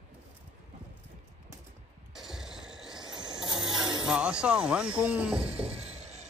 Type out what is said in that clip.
马上完工。